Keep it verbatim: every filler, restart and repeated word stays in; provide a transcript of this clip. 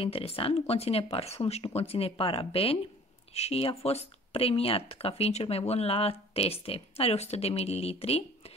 Interesant, nu conține parfum și nu conține parabeni și a fost premiat ca fiind cel mai bun la teste. Are o sută de mililitri.